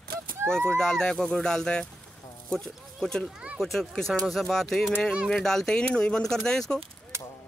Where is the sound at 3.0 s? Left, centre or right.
Centre.